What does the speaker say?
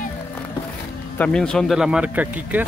También son de la marca Kicker.